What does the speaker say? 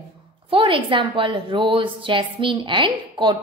For example, rose, jasmine and cotton.